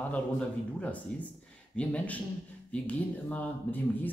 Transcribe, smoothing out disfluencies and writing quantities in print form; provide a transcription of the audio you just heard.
Darunter, wie du das siehst. Wir Menschen, wir gehen immer mit dem